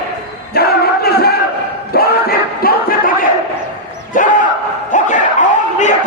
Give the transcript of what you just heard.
যারা মাদ্রাসার দরসে থাকে, যারা হকের আওয়াজ নিয়ে।